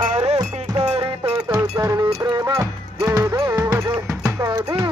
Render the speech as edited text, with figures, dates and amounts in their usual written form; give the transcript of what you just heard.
आरती करीतो तो चरणी प्रेमा, जय देव जय. कधी.